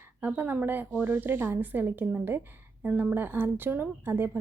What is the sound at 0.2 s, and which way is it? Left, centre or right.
Speech, right.